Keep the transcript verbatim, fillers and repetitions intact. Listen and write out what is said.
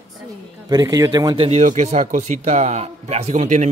Sí. Pero es que yo tengo entendido que esa cosita, así como tiene